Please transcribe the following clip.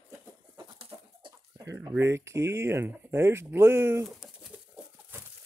There's Ricky, and there's Blue.